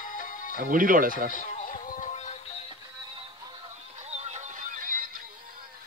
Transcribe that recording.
غوړي راوړه سره.